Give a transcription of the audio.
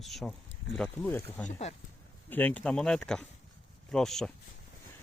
Strzał. Gratuluję, kochanie. Super. Piękna monetka. Proszę.